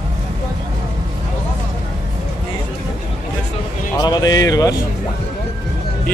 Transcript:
Arabada Air var.